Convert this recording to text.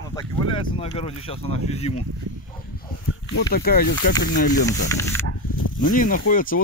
Она так и валяется на огороде, сейчас она всю зиму. Вот такая идет капельная лента. На ней находятся вот.